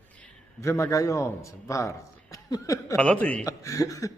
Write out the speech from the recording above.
Wymagające, bardzo. Balotelli.